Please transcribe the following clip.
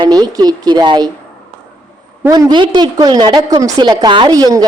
கேட்கிறாய். உன் வீட்டிற்குள் நடக்கும் சில காரியங்கள்.